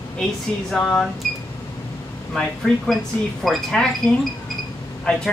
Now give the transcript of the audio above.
AC's on. My frequency for taching, I turn